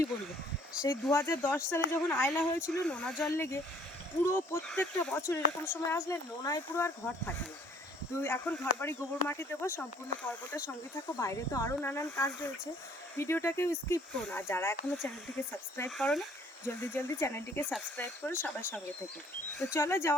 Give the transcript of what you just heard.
বলবো, সেই 2010 সালে যখন আয়লা হয়েছিল, নোনা জল লেগে পুরো প্রত্যেকটা বছর এরকম সময় আসলে নোনায় পুরো আর ঘর থাকে না। তো এখন ঘর বাড়ি গোবর মাটি দেবো, সম্পূর্ণ পর্বটার সঙ্গে থাকো। বাইরে তো আরও নানান কাজ রয়েছে, ভিডিওটাকেও স্কিপ করো না। আর যারা এখনও চ্যানেলটিকে সাবস্ক্রাইব করো না, জলদি জলদি চ্যানেলটিকে সাবস্ক্রাইব করে সবার সঙ্গে থেকো। তো চলো যাওয়া।